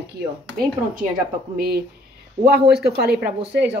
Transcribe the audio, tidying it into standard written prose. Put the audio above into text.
Aqui, ó, bem prontinha já pra comer. O arroz que eu falei pra vocês, ó.